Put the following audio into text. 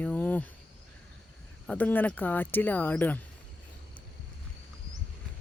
അതിങ്ങനെ കാറ്റിലാടുകയാണ്.